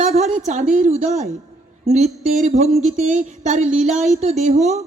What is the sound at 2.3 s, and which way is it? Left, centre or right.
Speech, right.